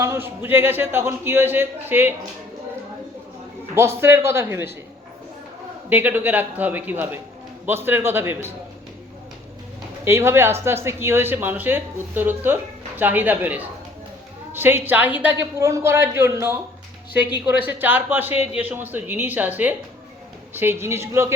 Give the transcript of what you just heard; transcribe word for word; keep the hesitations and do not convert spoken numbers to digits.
মানুষ বুঝে গেছে, তখন কি হয়েছে, সে বস্ত্রের কথা ভেবেছে, ডেকে ডুকে রাখতে হবে কিভাবে, বস্ত্রের কথা ভেবেছে। এইভাবে আস্তে আস্তে কি হয়েছে, মানুষের উত্তর উত্তর চাহিদা বেড়েছে। সেই চাহিদাকে পূরণ করার জন্য সে কি করেছে, চারপাশে যে সমস্ত জিনিস আছে সেই জিনিসগুলোকে।